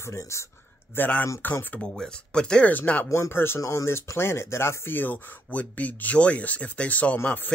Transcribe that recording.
Confidence that I'm comfortable with. But there is not one person on this planet that I feel would be joyous if they saw my